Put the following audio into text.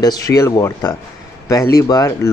Industrial war था। पहली बार।